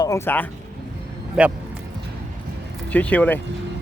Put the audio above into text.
องศา แบบ ชิวๆเลย